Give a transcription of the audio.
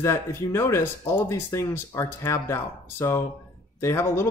That if you notice, all of these things are tabbed out. So they have a little